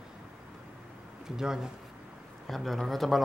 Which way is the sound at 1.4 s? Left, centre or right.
Centre.